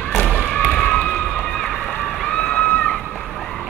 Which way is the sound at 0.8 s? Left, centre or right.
Left.